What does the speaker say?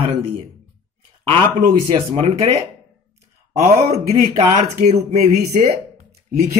दिए। आप लोग इसे स्मरण करें और गृह कार्य के रूप में भी इसे लिखें।